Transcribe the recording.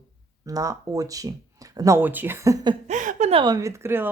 на очі. На очі. Вона вам відкрила.